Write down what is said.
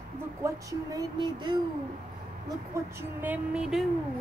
Look what you made me do. Look what you made me do.